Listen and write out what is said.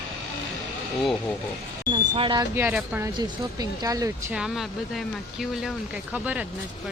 ઓહો હો. 11:30 પણ હજી શોપિંગ ચાલુ જ છે. આમાં બધા એમાં ક્યુ લેવું ને કંઈ ખબર જ નથી.